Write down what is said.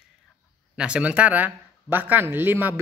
Nah, sementara bahkan 15